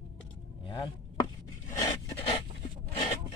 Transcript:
Ayan.